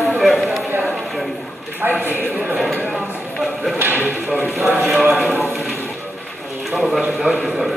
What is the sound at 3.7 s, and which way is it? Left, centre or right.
Speech, right.